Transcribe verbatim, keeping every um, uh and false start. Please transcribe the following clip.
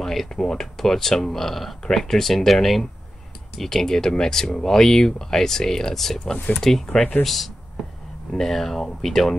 Might want to put some uh, characters in their name. You can get the maximum value. I say, let's say one fifty characters. Now we don't